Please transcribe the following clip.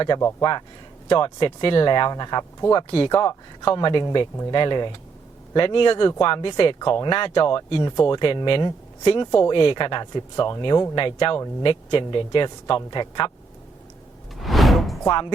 จะบอกว่าจอดเสร็จสิ้นแล้วนะครับ ผู้ขับขี่ก็เข้ามาดึงเบรกมือได้เลย และนี่ก็คือความพิเศษของหน้าจอ Infotainment Sync 4A ขนาด 12 นิ้วในเจ้า Next Gen Ranger Stormtrak ครับ ความ